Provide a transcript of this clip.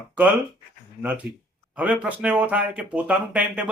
અક્કલ નથી. હવે પ્રશ્ન એવો થાય કે પોતાનું ટાઈમ ટેબલ.